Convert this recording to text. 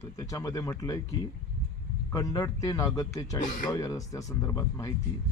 त्याच्यामध्ये म्हटलंय की कन्नड ते नागद ते चाळीसगाव या रस्त्यासंदर्भात माहिती.